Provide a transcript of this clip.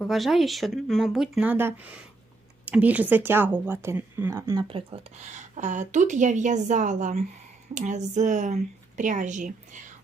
Вважаю, що, мабуть, треба більш затягувати, наприклад. Тут я в'язала з пряжі.